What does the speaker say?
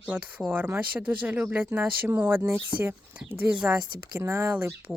Платформа, що дуже люблять наші модниці. Дві застібки на липу.